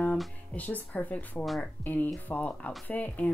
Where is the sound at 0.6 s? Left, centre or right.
Left.